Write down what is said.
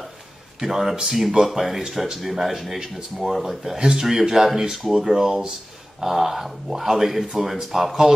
you know, an obscene book by any stretch of the imagination. It's more of like the history of Japanese schoolgirls, how they influence pop culture.